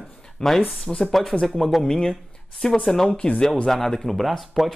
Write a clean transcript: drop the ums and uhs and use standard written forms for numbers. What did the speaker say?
Mas você pode fazer com uma gominha. Se você não quiser usar nada aqui no braço, pode.